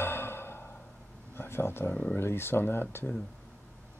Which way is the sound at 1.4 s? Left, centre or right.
Left.